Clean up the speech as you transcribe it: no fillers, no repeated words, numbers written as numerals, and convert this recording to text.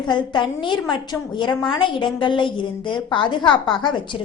தண்ணீர் மற்றும் உயரமான இடங்கள்ல இருந்து பாதுகாப்பாக வச்சிருக்கணும்.